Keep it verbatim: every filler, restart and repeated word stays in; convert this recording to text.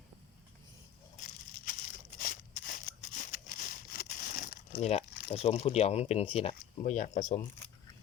นี่แหละผสมผู้เดียวมันเป็นสิละไม่อยากผสม